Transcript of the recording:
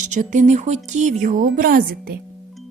Що ти не хотів його образити.